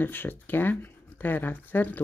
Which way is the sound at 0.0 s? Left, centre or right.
Left.